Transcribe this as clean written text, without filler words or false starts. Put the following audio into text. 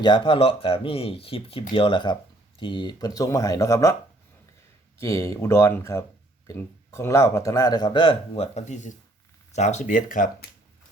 ยาผ้าเลาะก็มีคลิปคลิปเดียวแหละครับ ที่เพิ่นส่งมาให้เนาะครับเนาะ เจอุดรครับ เป็นของเล่าวพัฒนาเด้อครับเด้องวดวันที่31ครับ